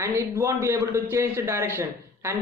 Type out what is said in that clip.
And it won't be able to change the direction. And